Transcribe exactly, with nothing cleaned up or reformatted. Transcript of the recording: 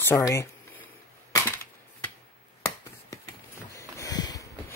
Sorry.